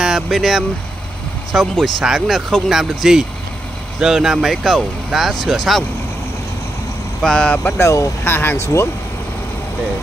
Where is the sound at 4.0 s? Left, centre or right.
Centre.